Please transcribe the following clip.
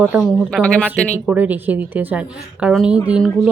কটা মুহূর্ত আমরা স্মৃতি করে রেখে দিতে চাই, কারণ এই দিনগুলো।